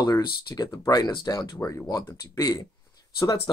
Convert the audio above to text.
Colors to get the brightness down to where you want them to be. So that's